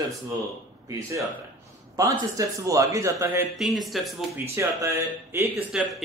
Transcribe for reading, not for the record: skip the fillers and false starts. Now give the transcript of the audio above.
Steps वो पीछे आता है, 5 स्टेप्स वो आगे जाता है, 3 स्टेप्स वो पीछे आता है, एक स्टेप।